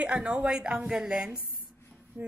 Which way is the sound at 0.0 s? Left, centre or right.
Right.